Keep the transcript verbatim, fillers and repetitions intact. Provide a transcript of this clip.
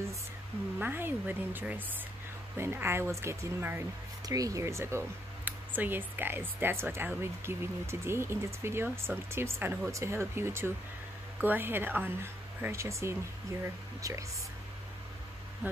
My wedding dress when I was getting married three years ago. So yes guys, that's what I'll be giving you today in this video, some tips on how to help you to go ahead on purchasing your dress.